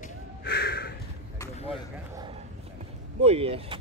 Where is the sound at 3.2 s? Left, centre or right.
Centre.